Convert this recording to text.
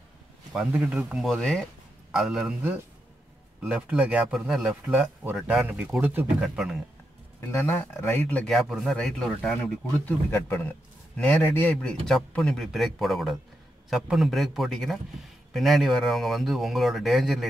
வந்துக்கிட்டு இருக்கும்போதே அதுலேருந்து லெஃப்டில் கேப் இருந்தால் லெஃப்டில் ஒரு டேர்ன் இப்படி கொடுத்து இப்படி கட் பண்ணுங்கள். இல்லைன்னா ரைட்டில் கேப் இருந்தால் ரைட்டில் ஒரு டேர்ன் இப்படி கொடுத்து இப்படி கட் பண்ணுங்கள். நேரடியாக இப்படி சப்புன்னு இப்படி பிரேக் போடக்கூடாது. சப்புன்னு பிரேக் போட்டிங்கன்னா பின்னாடி வர்றவங்க வந்து உங்களோட டேஞ்சர்.